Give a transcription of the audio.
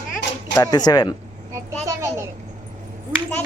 37. 37.